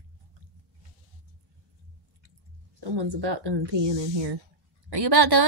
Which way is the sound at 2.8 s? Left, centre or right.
Right.